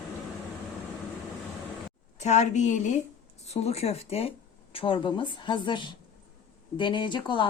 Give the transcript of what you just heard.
Terbiyeli sulu köfte çorbamız hazır. Deneyecek olan